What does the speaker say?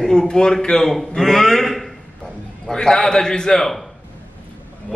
O porcão. Foi nada, juizão.